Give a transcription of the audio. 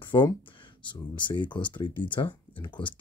Form. So we'll say cos 3 theta and cos.